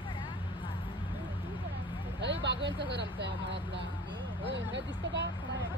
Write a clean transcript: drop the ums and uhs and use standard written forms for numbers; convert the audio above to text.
अरे बागव्यांचं घर आमचं या मळ्यातला. हो, हे दिसतं का?